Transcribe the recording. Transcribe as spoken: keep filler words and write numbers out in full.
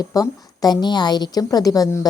വലിപ്പം തന്നെയായിരിക്കും പ്രതിബിംബ.